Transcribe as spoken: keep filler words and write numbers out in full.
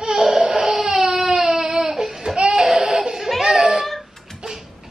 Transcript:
Savannah!